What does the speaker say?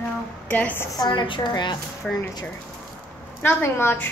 Desks, furniture. Crap, furniture. Nothing much.